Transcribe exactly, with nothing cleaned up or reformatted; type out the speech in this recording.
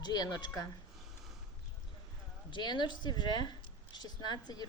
Джиночка. Джиночці вже шістнадцять.